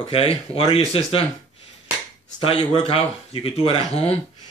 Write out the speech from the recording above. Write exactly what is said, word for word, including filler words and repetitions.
Okay, water your system. Start your workout. You could do it at home.